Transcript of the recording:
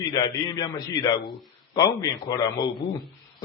တာလေယာဉ်ပျံမရှိတာကိုကောင်းကင်ခေါ်တာမဟုတ်ဘူး။